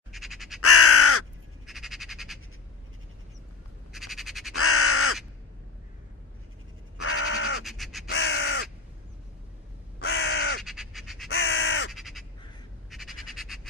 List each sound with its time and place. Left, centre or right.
0.1 s crow: centre
0.6 s crow: left
1.7 s frog: centre
3.9 s squawk: centre
4.6 s crow: left
7.0 s crow: left
7.6 s crow: centre
8.1 s crow: left
9.9 s crow: left
10.6 s crow: centre
11.2 s crow: left
11.9 s crow: centre
12.9 s bird: centre